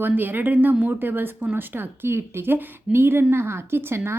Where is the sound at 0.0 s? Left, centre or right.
Right.